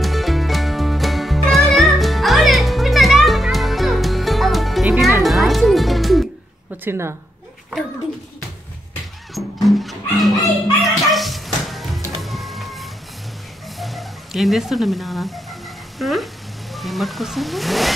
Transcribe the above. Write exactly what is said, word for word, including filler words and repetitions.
ఏంటి నాన్న వచ్చిండా? ఏం చేస్తుండ మీ నాన్న? ఏం పట్టుకొస్తుండు?